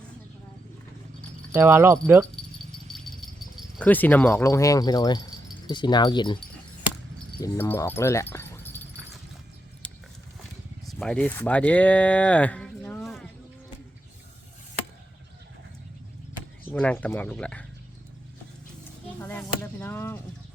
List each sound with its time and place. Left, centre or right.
1.5 s speech: centre
3.8 s speech: centre
7.4 s speech: centre
10.8 s speech: centre
16.7 s speech: centre
19.2 s speech: centre